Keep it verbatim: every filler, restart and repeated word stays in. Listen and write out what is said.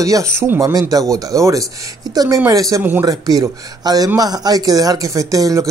Días sumamente agotadores y también merecemos un respiro. Además, hay que dejar que festejen lo que